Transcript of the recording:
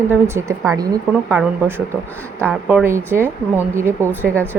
কিন্তু আমি যেতে পারিনি কোনো কারণবশত। তারপর এই যে মন্দিরে পৌঁছে গেছে।